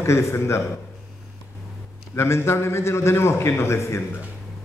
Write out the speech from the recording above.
Que defenderlo. Lamentablemente no tenemos quien nos defienda.